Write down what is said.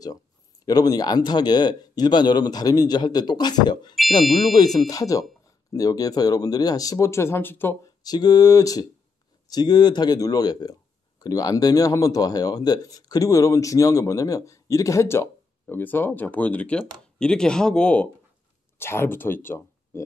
여러분 이게 안 타게 일반 여러분 다리미질 할 때 똑같아요. 그냥 누르고 있으면 타죠. 근데 여기에서 여러분들이 한 15초에서 30초 지긋이 지긋하게 눌러 계세요. 그리고 안 되면 한 번 더 해요. 근데 그리고 여러분 중요한 게 뭐냐면 이렇게 했죠. 여기서 제가 보여드릴게요. 이렇게 하고 잘 붙어 있죠. 예.